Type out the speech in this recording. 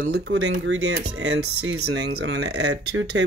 Liquid ingredients and seasonings. I'm going to add 2